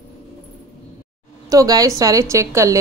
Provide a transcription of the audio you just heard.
तो गाइस सारे चेक कर ले।